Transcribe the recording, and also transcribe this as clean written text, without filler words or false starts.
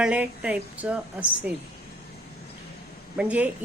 टाईपचं असेल, म्हणजे.